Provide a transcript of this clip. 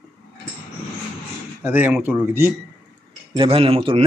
هذا موتور القديم جابها لنا موتور.